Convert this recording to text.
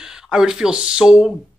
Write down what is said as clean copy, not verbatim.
I would feel so